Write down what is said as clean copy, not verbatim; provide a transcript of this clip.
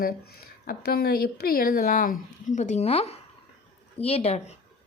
அப்போ அங்கே எப்படி எழுதலாம் அப்படின்னு பார்த்தீங்கன்னா, ஏ டாட்.